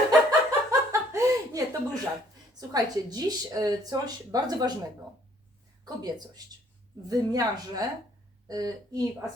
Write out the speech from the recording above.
Nie, to był żart. Słuchajcie, dziś coś bardzo ważnego. Kobiecość. W wymiarze i w